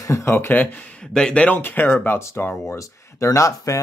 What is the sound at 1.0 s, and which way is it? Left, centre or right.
Speech, centre.